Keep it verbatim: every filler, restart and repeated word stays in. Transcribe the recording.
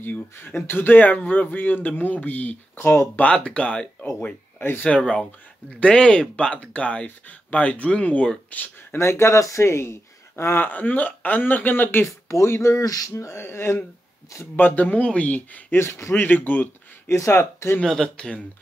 You. And today I'm reviewing the movie called Bad Guy. Oh wait, I said wrong. The Bad Guys by DreamWorks. And I gotta say, uh, I'm not, I'm not gonna give spoilers, and but the movie is pretty good. It's a ten out of ten.